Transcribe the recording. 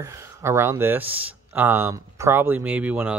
Around this, probably maybe when I